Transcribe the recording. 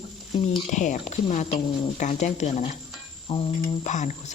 มีแถบขึ้นมาตรงการแจ้งเตือนอะนะ อ๋อผ่านโฆษ